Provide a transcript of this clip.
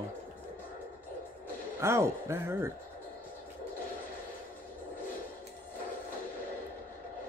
Ow, that hurt.